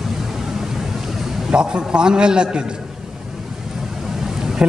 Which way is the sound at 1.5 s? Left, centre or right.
Right.